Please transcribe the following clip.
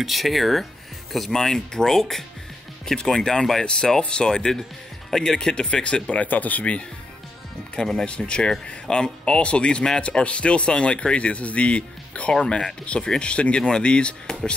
Chair, because mine broke, keeps going down by itself, so I can get a kit to fix it, but I thought this would be kind of a nice new chair. Also, these mats are still selling like crazy. This is the car mat, so if you're interested in getting one of these, they're